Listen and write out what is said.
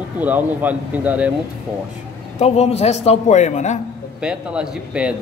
Cultural no Vale do Pindaré é muito forte. Então vamos recitar o poema, né? Pétalas de Pedra.